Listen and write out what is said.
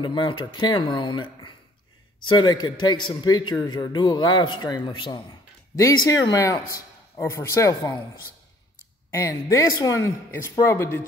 To mount their camera on it so they could take some pictures or do a live stream or something. These here mounts are for cell phones. And this one is probably the